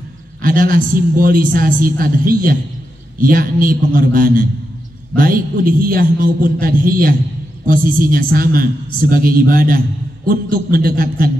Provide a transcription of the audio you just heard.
Adalah simbolisasi tadhiyah, yakni pengorbanan. Baik udhiyah maupun tadhiyah posisinya sama sebagai ibadah untuk mendekatkan.